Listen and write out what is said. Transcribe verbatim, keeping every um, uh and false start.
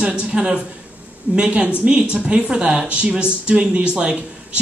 To, to kind of make ends meet, to pay for that, she was doing these like, she